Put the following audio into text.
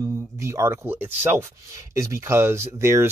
The article itself is because